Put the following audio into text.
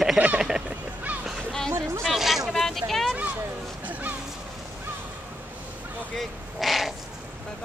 And just turn back around again. Okay.